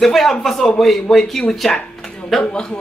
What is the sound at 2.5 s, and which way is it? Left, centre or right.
Speech, centre.